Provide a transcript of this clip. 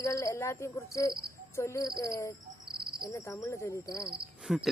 எல்லாத்தையும் குறித்து சொல்லி என்ன தமிழ்ல சொல்லிட்டேன்.